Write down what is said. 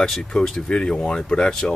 Actually post a video on it, but actually